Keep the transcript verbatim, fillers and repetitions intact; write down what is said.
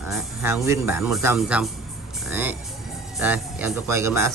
Đấy, hàng nguyên bản một trăm phần trăm. Đấy. Đây, em cho quay cái mã.